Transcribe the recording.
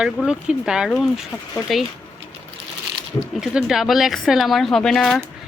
আরগুলো কি দারুণ সবকটাই। এটা তো ডাবল এক্সেল আমার হবে না।